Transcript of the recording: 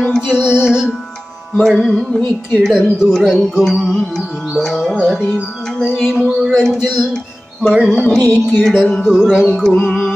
மண்ணி கிடந்துறங்கும், மாரிமலை முழஞ்சில் மண்ணி கிடந்துறங்கும்.